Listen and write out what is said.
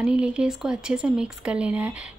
पानी लेके इसको अच्छे से मिक्स कर लेना है।